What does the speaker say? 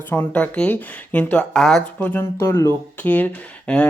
আসনটাকেই কিন্তু আজ পর্যন্ত লক্ষ্মীর।